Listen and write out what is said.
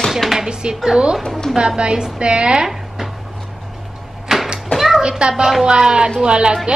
Kecilnya di situ, Baba is there. Kita bawa dua luggage.